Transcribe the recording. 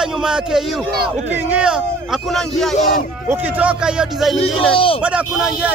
Nyuma ya KU. Ukiingia hakuna njia in, ukitoka hiyo design nyingine bado hakuna njia.